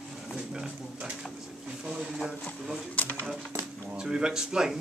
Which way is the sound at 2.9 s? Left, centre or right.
Left.